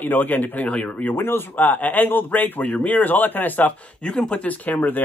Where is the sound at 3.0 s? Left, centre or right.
Left.